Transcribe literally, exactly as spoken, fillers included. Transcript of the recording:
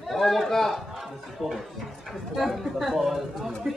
Boka! Da se to. Da.